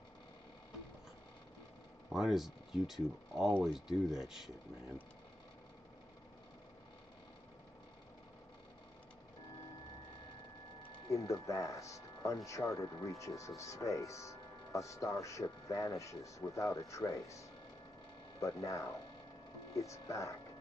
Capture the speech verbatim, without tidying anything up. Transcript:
Why does YouTube always do that shit, man? In the vast, uncharted reaches of space, a starship vanishes without a trace. But now, it's back.